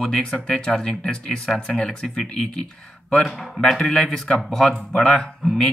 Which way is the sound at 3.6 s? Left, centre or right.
Centre.